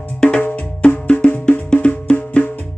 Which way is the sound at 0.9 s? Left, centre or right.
Left.